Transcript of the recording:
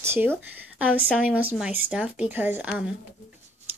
Too. I was selling most of my stuff because